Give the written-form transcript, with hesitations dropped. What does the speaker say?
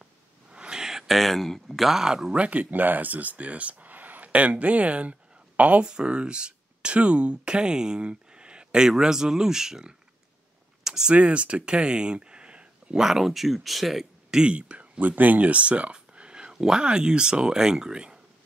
And God recognizes this and then offers to Cain a resolution. Says to Cain, why don't you check deep within yourself? Why are you so angry?